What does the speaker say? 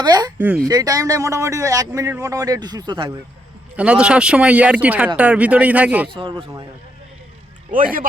সেই টাইমটাই মোটামুটি 1 মিনিট মোটামুটি একটু সুস্থ থাকবে। না তো সবসময় ইয়ার্কি ঠাট্টার ভিতরেই থাকে। সর্বসময়। ওই যে।